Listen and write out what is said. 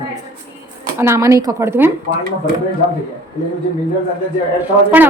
અને આમાં નહીં ખખડતું એમ? પાણીમાં ભરી ભરીને જામ થઈ જાય, એટલે એનું જે મિનરલ્સ અંદર જે એડ થવા પણ.